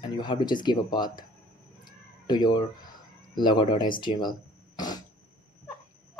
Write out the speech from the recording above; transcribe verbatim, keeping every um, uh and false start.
And you have to just give a path to your logo dot H T M L.